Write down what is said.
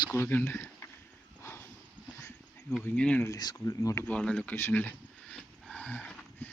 സ്കൂളൊക്കെ ഉണ്ട്. ഓ, ഇങ്ങനെയാണല്ലേ സ്കൂൾ ഇങ്ങോട്ട് പോകാനുള്ള ലൊക്കേഷനിൽ.